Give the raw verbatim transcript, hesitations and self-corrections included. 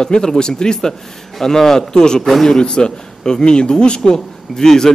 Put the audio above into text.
Метров, восемь триста. Она тоже планируется в мини-двушку, две изоляции.